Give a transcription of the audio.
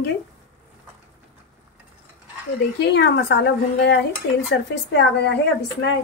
तो देखिए यहाँ मसाला भुन गया है, तेल सरफेस पे आ गया है। अब इसमें